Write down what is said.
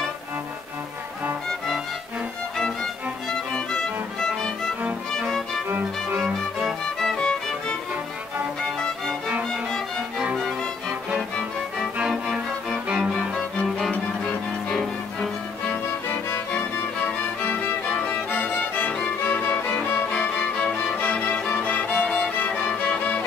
(no speech)